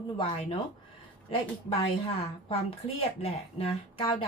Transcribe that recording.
นวายเนาะ และอีกใบค่ะ ความเครียดแหละนะเก้าดา